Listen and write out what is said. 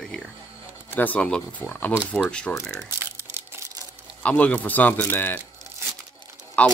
Here. That's what I'm looking for. I'm looking for extraordinary. I'm looking for something that I